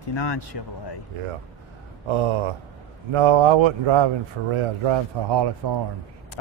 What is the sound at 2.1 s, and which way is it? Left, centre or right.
Speech, right.